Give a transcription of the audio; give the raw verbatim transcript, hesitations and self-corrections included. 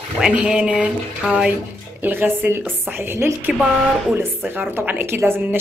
وانهينا هاي الغسل الصحيح للكبار وللصغار. وطبعا أكيد لازم.